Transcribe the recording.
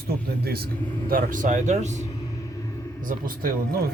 Наступний диск Darksiders. Запустили. Ну,